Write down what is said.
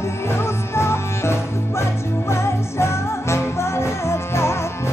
You stop the graduation, but it's got.